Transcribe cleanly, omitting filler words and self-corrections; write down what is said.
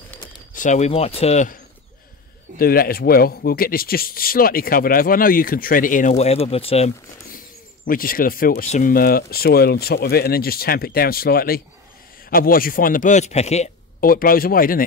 So we might do that as well. We'll get this just slightly covered over. I know you can tread it in or whatever, but we're just going to filter some soil on top of it and then just tamp it down slightly. Otherwise you find the birds peck it or it blows away, doesn't it?